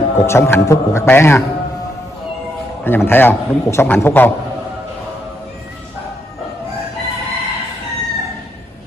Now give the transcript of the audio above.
Cuộc sống hạnh phúc của các bé ha. Cả nhà mình thấy không? Đúng cuộc sống hạnh phúc không?